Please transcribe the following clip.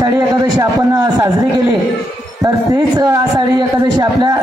आषाढी एकादशी आपण साजरी केली, तर तीच आषाढी एकादशी आपल्या.